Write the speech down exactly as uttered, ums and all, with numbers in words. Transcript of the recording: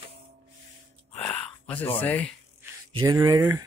Wow. What's it say? Generator?